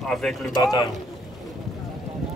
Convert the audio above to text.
Avec le bataillon.